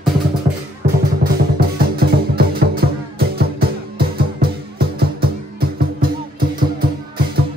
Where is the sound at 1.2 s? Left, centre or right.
Right.